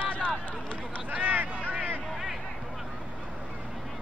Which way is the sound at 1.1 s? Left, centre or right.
Right.